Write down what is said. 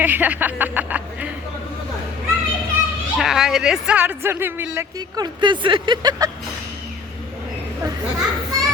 হায় রে, চারজনে মিলে কি করতেছে।